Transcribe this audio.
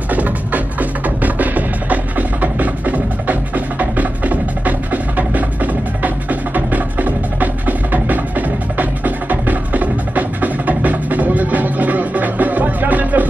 Bad gal in the